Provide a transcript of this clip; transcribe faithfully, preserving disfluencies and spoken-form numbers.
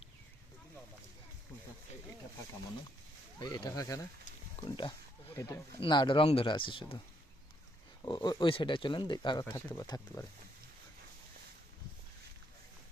এটা ফাঁকা মনে হয়। এটা ফাঁকা না? কোনটা? এটা না, ওটা রং ধরা আছে শুধু। ওই সাইডে চলেন, আর থাকতে পারে, থাকতে পারে।